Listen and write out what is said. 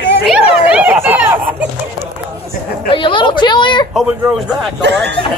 Are you a little chillier? Hope it grows back. All right.